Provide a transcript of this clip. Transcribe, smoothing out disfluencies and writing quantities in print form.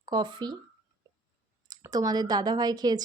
Coffee. তোমাদের দাদাভাই খেয়েছে।